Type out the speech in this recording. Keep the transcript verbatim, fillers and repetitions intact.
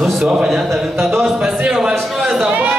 Ну все, понятно. Авентадор, спасибо большое за.